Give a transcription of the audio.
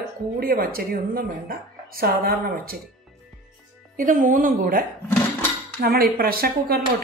കൂടിയ പച്ചരി ഒന്നും വേണ്ട, സാധാരണ പച്ചരി. ഇത് മൂന്നും കൂടെ നമ്മൾ ഈ പ്രഷർ കുക്കറിലോട്ട്.